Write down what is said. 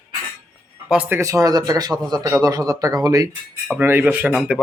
5 থেকে 6 হাজার টাকা, 7,000 টাকা, 10,000 টাকা হলেই আপনারা এই ব্যবসায় নামতে পারেন।